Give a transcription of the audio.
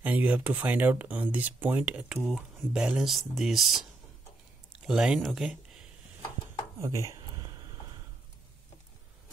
And you have to find out this point to balance this line. Okay.